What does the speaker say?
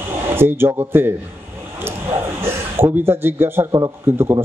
এই জগতে কবিতা জিজ্ঞাসার কিন্তু কোনো